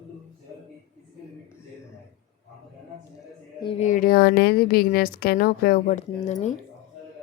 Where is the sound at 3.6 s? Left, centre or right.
Left.